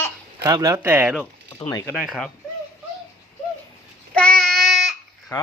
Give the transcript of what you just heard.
ครับแล้วแต่ลูกเอาตรงไหนก็ได้ครับ ปะ ครับ